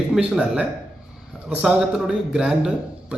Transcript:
Mission அல்ல, அரசாங்கத்தினுடைய grand.